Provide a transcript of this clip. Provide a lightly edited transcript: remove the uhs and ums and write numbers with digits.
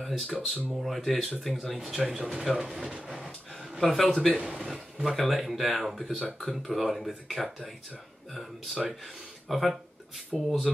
He's got some more ideas for things I need to change on the car. But I felt a bit like I let him down because I couldn't provide him with the CAD data. So I've had Forza.